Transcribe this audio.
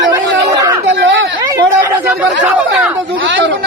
24 గంటల్లో కోడెల ప్రసాద్ గారు సత్తా ఏంటో చూపిస్తారు.